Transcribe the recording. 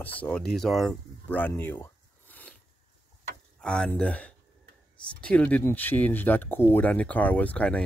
So these are brand new, and still didn't change that code, and the car was kind of